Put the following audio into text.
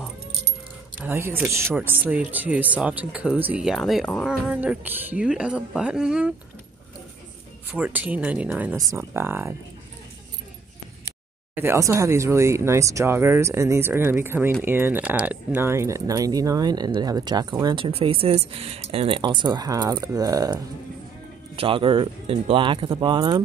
I like it because it's short sleeve too, soft and cozy. Yeah, they are, and they're cute as a button. $14.99, that's not bad. They also have these really nice joggers, and these are going to be coming in at $9.99, and they have the jack-o'-lantern faces, and they also have the jogger in black at the bottom.